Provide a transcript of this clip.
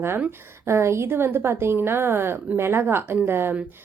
இது வந்து பார்த்தீங்கன்னா மிளகா, இந்த